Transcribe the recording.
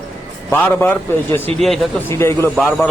বারবার এই যে সিডিআই থাকতো, সিডিআইগুলো বারবার।